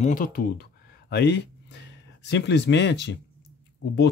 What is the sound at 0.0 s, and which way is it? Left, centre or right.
Speech, left.